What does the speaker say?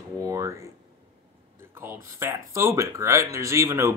Or they're called fatphobic, right? And there's even a